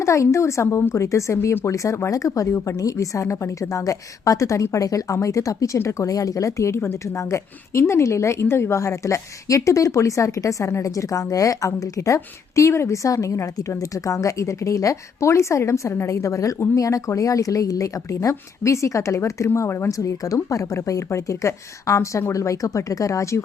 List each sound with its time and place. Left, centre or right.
0.0 s a woman's voice: left
19.5 s a woman's voice: left
19.9 s a woman's voice: left